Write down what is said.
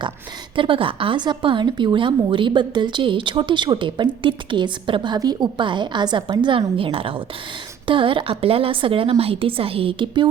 तर बघा, आज आपण पिवळ्या मोहरीबद्दलचे छोटे छोटे पण तितकेच प्रभावी उपाय आज आपण जाणून घेणार आहोत. तर आपल्याला सगळ्यांना माहितीच आहे की